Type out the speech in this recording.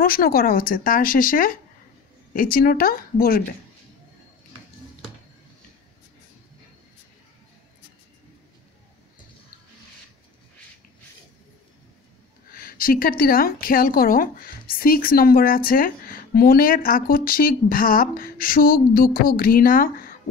প্রশ্ন করা হচ্ছে, তার শেষে এই চিহ্নটা বসবে। শিক্ষার্থীরা খেয়াল করো, 6 নম্বরে আছে মনের আকস্মিক ভাব, সুখ দুঃখ ঘৃণা।